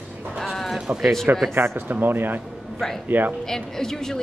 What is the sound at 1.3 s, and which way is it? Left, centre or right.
Speech, right.